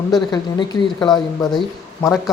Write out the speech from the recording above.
தொண்டர்கள் நினைக்கிறீர்களா என்பதை மறக்காமல்.